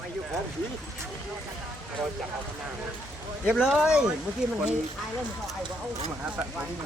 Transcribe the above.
เก็บเลย เมื่อกี้มันให้อายแล้วมันก็อายบ่เอา